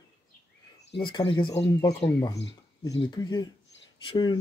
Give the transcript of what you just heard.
Und das kann ich jetzt auf dem Balkon machen. Nicht in der Küche. Schön.